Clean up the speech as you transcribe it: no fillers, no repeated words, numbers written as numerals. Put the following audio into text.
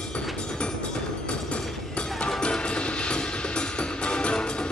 (no speech)